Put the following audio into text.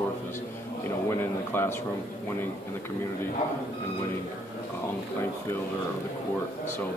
Is, you know, winning in the classroom, winning in the community, and winning on the playing field or the court. So.